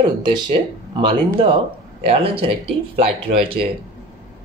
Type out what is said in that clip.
উদ্দেশ্যে মালিন্দো এয়ারলাইন্সের একটি ফ্লাইট রয়েছে।